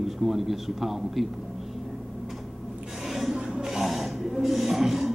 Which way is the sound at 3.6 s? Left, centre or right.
Centre.